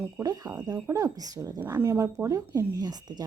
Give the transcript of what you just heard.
করে খাওয়া দাওয়া করে অফিস চলে যাবে। আমি আবার পরে ওকে নিয়ে আসতে যাব।